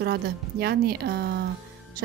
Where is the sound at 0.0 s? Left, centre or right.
Right.